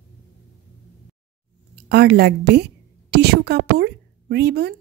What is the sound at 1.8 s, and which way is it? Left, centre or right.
A woman's voice, right.